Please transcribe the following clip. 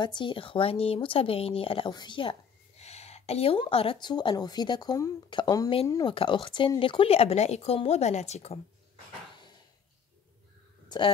إخواني متابعيني الأوفياء، اليوم أردت أن أفيدكم كأم وكأخت لكل أبنائكم وبناتكم.